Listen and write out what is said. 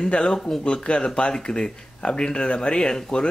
எந்த அளவுக்கு உங்களுக்கு அதை பாதிக்குது அப்படின்றத மாதிரி எனக்கு ஒரு